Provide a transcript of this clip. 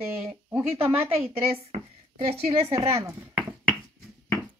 Un jitomate y tres chiles serranos.